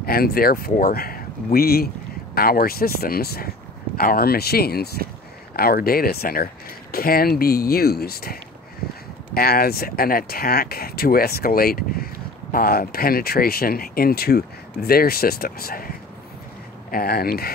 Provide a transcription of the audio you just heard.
And therefore, our systems, our machines, our data center can be used as an attack to escalate penetration into their systems. And